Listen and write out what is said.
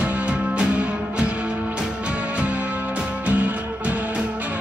(no speech)